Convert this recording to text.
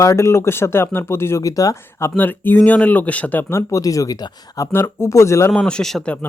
ওয়ার্ডের লোকের সাথে আপনার প্রতিযোগিতা, আপনার ইউনিয়নের লোকের সাথে আপনার প্রতিযোগিতা, আপনার উপজেলার মানুষের সাথে আপনার।